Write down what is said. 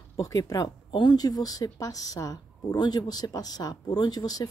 Porque para onde você passar, por onde você passar, por onde você